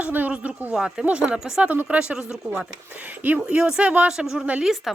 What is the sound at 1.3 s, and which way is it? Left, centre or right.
A woman's voice, centre.